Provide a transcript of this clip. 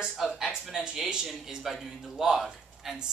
Of exponentiation is by doing the log, and